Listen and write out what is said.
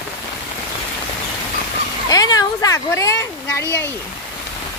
એ ના હું સાગો રે, ગાડી આવી.